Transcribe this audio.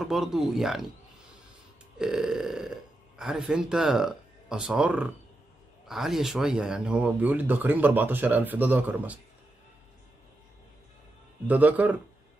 برضو يعني عارف انت، أسعار عالية شوية. يعني هو بيقول الدكرين ب 14000، ده دكر مثلا، ده دكر.